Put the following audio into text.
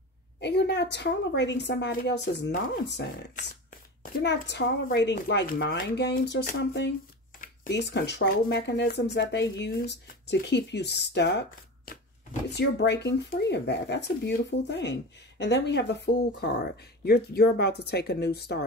And you're not tolerating somebody else's nonsense. You're not tolerating like mind games or something. These control mechanisms that they use to keep you stuck. It's you're breaking free of that. That's a beautiful thing. And then we have the Fool card. You're about to take a new start.